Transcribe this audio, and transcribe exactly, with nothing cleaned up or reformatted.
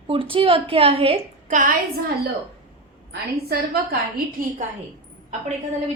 पुढची वाक्य आहेत काय झालं आणि सर्व काही ठीक आहे. आपण एखाद्याला.